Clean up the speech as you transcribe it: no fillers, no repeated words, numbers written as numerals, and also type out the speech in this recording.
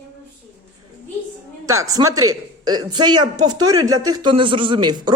Так, смотри, це я повторюю для тих, хто не зрозумів.